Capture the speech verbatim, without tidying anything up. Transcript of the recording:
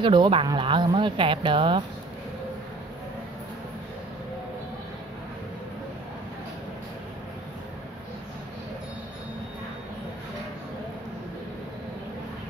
Cái đũa bằng lại rồi mới kẹp được.